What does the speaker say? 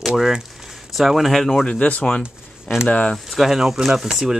Order. So I went ahead and ordered this one, and let's go ahead and open it up and see what it